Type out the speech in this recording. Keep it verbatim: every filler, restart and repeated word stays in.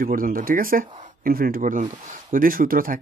পর্যন্ত, ঠিক আছে? ইনফিনিটি পর্যন্ত যদি সূত্র থাকে।